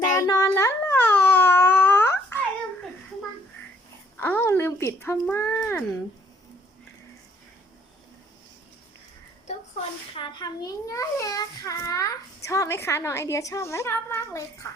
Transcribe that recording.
ดานอนแล้วเหรอ ลืมปิดผ้าม่าน อ้าวลืมปิดผ้าม่าน ทุกคนคะทำง่ายๆเลยนะคะ ชอบไหมคะน้องไอเดียชอบไหม ชอบมากเลยค่ะ